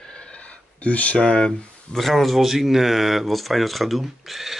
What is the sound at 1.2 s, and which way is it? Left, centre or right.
Speech, left.